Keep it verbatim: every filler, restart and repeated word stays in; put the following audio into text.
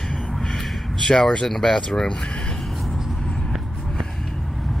Showers in the bathroom.